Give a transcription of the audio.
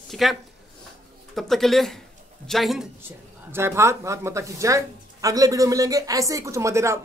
ठीक है, तब तक के लिए जय हिंद, जय भारत, भारत माता की जय। अगले वीडियो मिलेंगे ऐसे ही कुछ मजेदार।